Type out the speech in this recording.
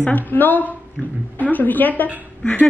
No. ¿No? Suficiente.